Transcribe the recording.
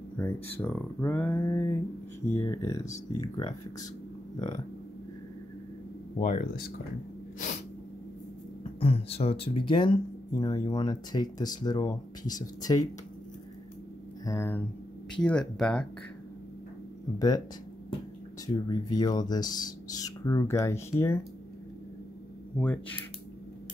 Right, so right here is the graphics, the wireless card. So to begin, you want to take this little piece of tape and peel it back a bit to reveal this screw guy here, which